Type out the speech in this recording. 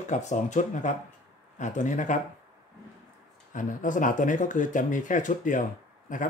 กับ 2 ชุดนะครับ ตัวนี้นะครับ ลักษณะตัวนี้ก็คือจะมีแค่ชุดเดียวนะครับ